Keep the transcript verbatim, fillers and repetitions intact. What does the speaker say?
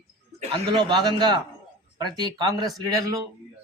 అందులో భాగంగా ప్రతి కాంగ్రెస్ లీడర్లు.